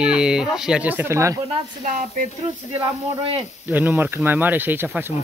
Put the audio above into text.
Și aceste final. Abonați la Petruț de la Moroieni. În număr cât mai mare și aici facem un